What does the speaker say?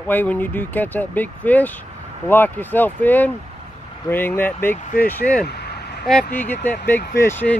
That way when you do catch that big fish, lock yourself in, bring that big fish in. After you get that big fish in,